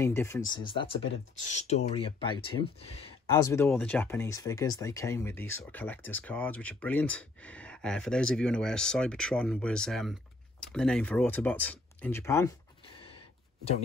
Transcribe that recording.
Main differences, that's a bit of story about him. As with all the Japanese figures, they came with these sort of collector's cards, which are brilliant. For those of you unaware, Cybertron was the name for Autobots in Japan. Don't